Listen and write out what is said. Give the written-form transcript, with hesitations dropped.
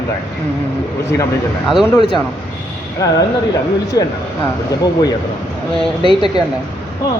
ഒരു സീൻ അഭിനയിച്ചല്ലേ. അതുകൊണ്ട് വിളിച്ചാണോ? അല്ല, അതൊന്നറിയില്ല, അത് വിളിച്ചു തന്നെ. വിളിച്ചപ്പോൾ പോയി അത്ര. ഡേറ്റ് ഒക്കെ ഉണ്ടേ? ആ.